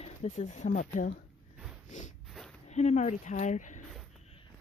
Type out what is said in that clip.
This is some uphill. And I'm already tired.